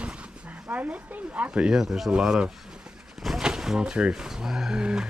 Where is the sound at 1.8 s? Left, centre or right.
Centre.